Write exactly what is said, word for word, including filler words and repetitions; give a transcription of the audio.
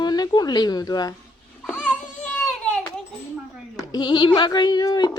ને કોણ લેવું તું આ? એમાં કઈ ન હોય.